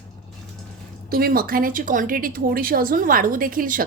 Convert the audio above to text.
तुम्ही मखाण्याची क्वांटिटी थोडीशी अजून वाढवू देखील शकता.